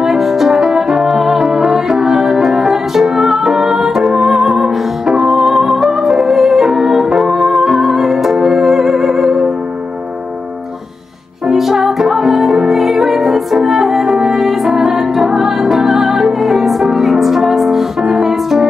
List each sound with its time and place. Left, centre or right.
0.0 s music: centre
11.4 s music: centre